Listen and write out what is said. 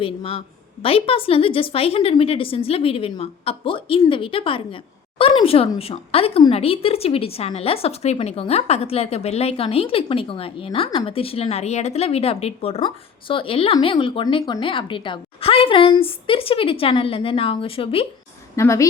வேணுமா? பைபாஸ்லேருந்து just 500 metre டிஸ்டன்ஸில் வீடு வேணுமா? அப்போது இந்த வீட்டை பாருங்கள். ஒரு நிமிஷம், ஒரு நிமிஷம். அதுக்கு முன்னாடி திருச்சி வீடு சேனலை சப்ஸ்கிரைப் பண்ணிக்கோங்க. பக்கத்தில் இருக்க பெல் ஐக்கானையும் கிளிக் பண்ணிக்கோங்க. ஏன்னா நம்ம திருச்சியில் நிறைய இடத்துல வீடு அப்டேட் போடுறோம். ஸோ எல்லாமே உங்களுக்கு ஒன்றே ஒன்றே அப்டேட் ஆகும். ஹாய் ஃப்ரெண்ட்ஸ், திருச்சி வீடு சேனல்லேருந்து நான் உங்கள் ஷோபி. நம்ம